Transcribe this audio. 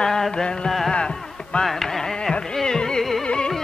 మనవే.